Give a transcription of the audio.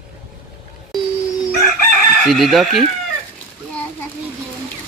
See the ducky? Yes, I see him.